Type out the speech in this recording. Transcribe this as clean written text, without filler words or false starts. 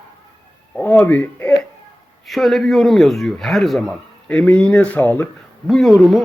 Abi şöyle bir yorum yazıyor her zaman. Emeğine sağlık. Bu yorumu